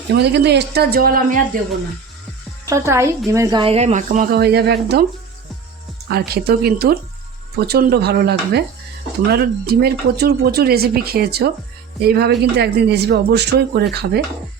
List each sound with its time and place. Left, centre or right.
0.2 s a man's voice: right
2.6 s a woman's voice: centre; by 5.0 s right
6.1 s a man's voice: right